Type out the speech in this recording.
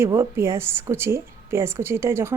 দিব পেঁয়াজ কুচি। পেঁয়াজ কুচিটা যখন